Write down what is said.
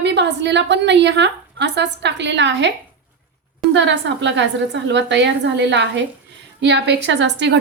मी भाजलेला पण नाही, हा असाच टाकलेला आहे. सुंदर असा आपला गाजराचा हलवा तयार झालेला आहे. यापेक्षा जास्ती.